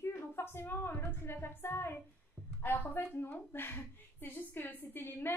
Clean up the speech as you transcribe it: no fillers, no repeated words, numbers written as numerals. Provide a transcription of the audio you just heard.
Donc forcément l'autre il va faire ça. Et... Alors qu'en fait non, c'est juste que c'était les mêmes.